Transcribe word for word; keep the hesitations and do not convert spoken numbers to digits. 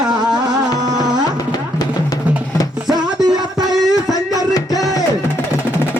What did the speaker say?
சாதியத்தை சங்கருக்கு.